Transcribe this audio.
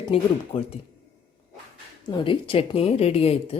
ಚಟ್ನಿಗೆ ರುಬ್ಕೊಳ್ತೀನಿ. ನೋಡಿ, ಚಟ್ನಿ ರೆಡಿ ಆಯಿತು.